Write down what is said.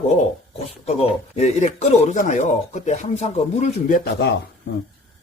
예, 이래 끓어오르잖아요. 그때 항상 그 물을 준비했다가.